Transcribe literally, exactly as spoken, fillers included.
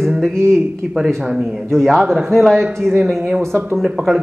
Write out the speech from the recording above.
जिंदगी की परेशानी है। जो याद रखने लायक चीज़ें नहीं है वो सब तुमने पकड़।